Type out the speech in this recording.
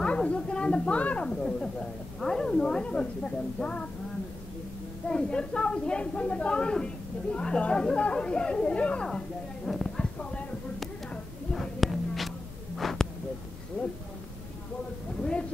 I was looking on the bottom. I don't know, I never expected the top. The slips always hang from the bottom. Yeah. I call that a brassiere, not a slip. The slip. Rich.